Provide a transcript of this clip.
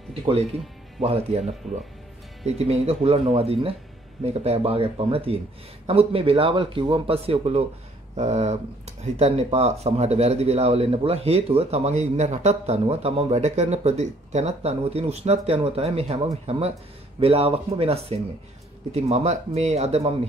ඉටි කොලයකින් වහලා තියන්න පුළුවන්. ඉතින් මේක හුලං නොවදින්න මේක පැය භාගයක් පමණ තියෙනවා. නමුත් මේ වෙලාවල් කිව්වන් පස්සේ ඔයගොල්ලෝ හිතන්න එපා සමහරට වැරදි වෙලාවල් එන්න පුළුවන්. හේතුව තමන් ඉන්න රටත් අනුව, තමන් වැඩ කරන තැනත් අනුව තියෙන උෂ්ණත්වය අනුව තමයි මේ හැම වෙලාවක්ම වෙනස් වෙන්නේ. ඉතින් මම මේ අද මම